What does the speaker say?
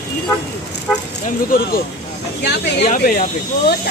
Ma'am रुको रुको, यहाँ पे यहाँ पे यहाँ पे।